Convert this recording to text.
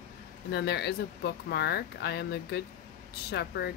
And then there is a bookmark. I am the Good Shepherd.